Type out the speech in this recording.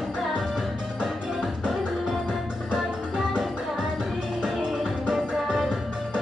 يا يقول أنا اتغيرت عليه أنا ازعل.